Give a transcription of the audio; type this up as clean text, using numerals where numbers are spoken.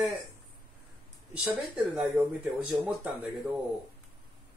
喋ってる内容を見ておじ思ったんだけど。